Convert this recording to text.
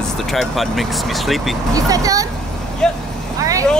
The tripod makes me sleepy. You set, Dylan? Yep. All right.